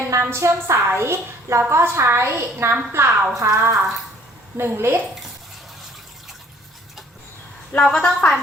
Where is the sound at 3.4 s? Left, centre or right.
Right.